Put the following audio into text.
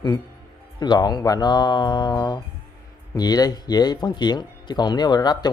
gọn và nó nhẹ đi, dễ vận chuyển. Chứ còn nếu mà ráp chung.